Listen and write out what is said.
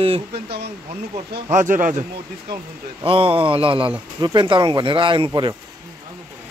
रुपेन तामाङ भन्नुपर्छ। हजुर हजुर। म डिस्काउन्ट हुन्छ। अँ ल ल ल, रुपेन तामाङ भनेर आउनु पर्यो। आउनु पर्यो।